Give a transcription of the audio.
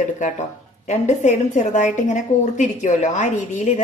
എടുക്കാം കേട്ടോ. രണ്ട് സൈഡും ചെറുതായിട്ട് ഇങ്ങനെ കൂർത്തിരിക്കുമല്ലോ, ആ രീതിയിൽ ഇത്.